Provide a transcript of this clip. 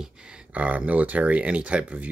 military, any type of